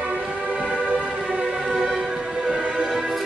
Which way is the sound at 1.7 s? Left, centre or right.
Centre.